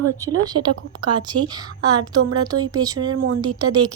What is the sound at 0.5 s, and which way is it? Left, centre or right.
Speech, right.